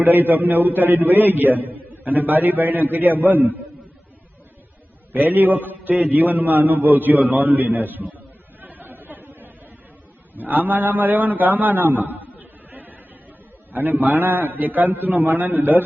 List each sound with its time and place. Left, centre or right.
0.0 s a man's voice: right
5.1 s a man's voice: right
8.6 s chatter: right
10.3 s mantra: right
10.7 s a man's voice: right
12.3 s a sound: right
13.7 s a man's voice: right